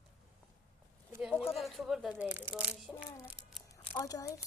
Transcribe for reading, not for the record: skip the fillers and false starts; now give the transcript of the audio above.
Bir de ünlü bir YouTuber da değiliz onun için. Yani acayip.